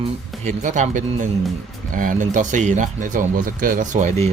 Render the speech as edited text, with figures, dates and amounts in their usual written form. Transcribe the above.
เห็นเขาทำเป็น1:4นะในส่วนของ Berserker ก็สวยดี